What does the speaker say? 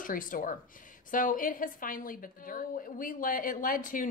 Store. So it has finally been the dirt. It led to.